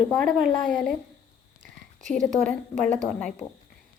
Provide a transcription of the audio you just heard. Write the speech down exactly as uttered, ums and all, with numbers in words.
ഒരുപാട് വെള്ളമായാൽ ചീരത്തോരൻ വെള്ളത്തോരനായി പോകും.